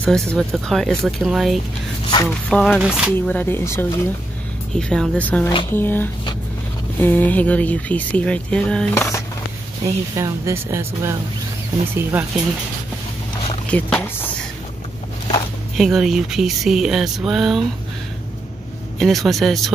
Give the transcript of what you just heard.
So this is what the cart is looking like so far. Let's see what I didn't show you. He found this one right here. And here go the UPC right there, guys. And he found this as well. Let me see if I can get this. Here go the UPC as well. And this one says